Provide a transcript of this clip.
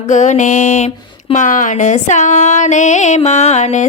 मागणे माणसाने.